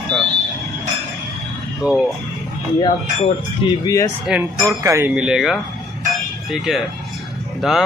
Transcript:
तो ये आपको TVS Ntorq का ही मिलेगा, ठीक है। दाम।